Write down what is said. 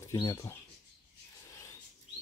Нету.